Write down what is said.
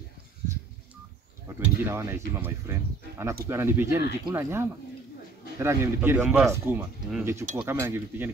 Watu wengine hawana heshima, my friend. Ananipigia nikikula nyama. Tena angenipigia nikikula sukuma. Ningechukua kama angenipigia.